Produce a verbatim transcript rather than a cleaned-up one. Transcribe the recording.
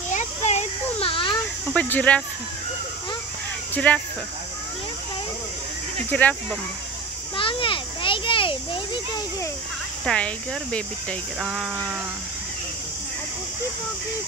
இப்போ giraffe giraffe giraffe பொம்மை. வாங்க, tiger, baby tiger. Tiger, baby tiger. ஆ. குட்டி போக்கி.